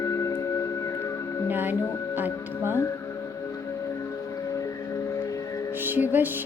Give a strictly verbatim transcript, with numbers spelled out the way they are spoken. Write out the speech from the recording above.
ನಾನು ಆತ್ಮ ಶಿವ.